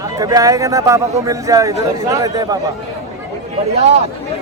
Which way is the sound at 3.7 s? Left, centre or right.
Centre.